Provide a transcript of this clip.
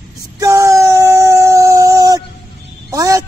Scout!